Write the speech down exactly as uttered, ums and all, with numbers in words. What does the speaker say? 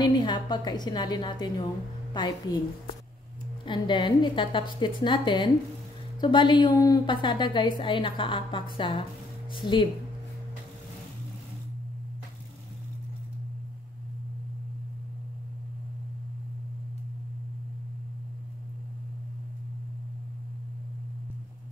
And a half pagka isinali natin yung piping. And then, itatop stitch natin. So, bali yung pasada guys ay nakaapak sa sleeve.